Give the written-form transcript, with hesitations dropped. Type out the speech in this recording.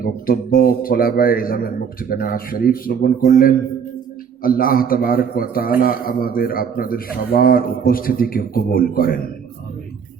বক্তব্য, তোলাবায়ে ইজামের মুখ থেকে নাত শরীফ শ্রবণ করলেন। আল্লাহ তাবারক ওয়া তাআলা আমাদের আপনাদের সবার উপস্থিতিকে কবুল করেন।